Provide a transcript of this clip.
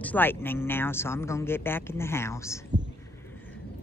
It's lightning now, so I'm going to get back in the house.